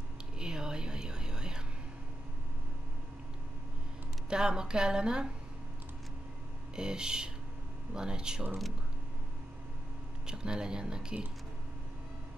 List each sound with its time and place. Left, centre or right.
0.4 s whispering: centre
4.3 s a woman's voice: centre
6.7 s a woman's voice: centre
10.2 s a woman's voice: centre